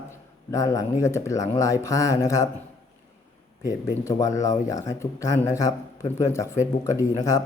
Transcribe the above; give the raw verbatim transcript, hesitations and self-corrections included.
ด้านหลังนี่ก็จะเป็นหลังลายผ้านะครับ เพจเบญจวรรณเราอยากให้ทุกท่านนะครับ เพื่อนๆจาก Facebook ก็ดีนะครับ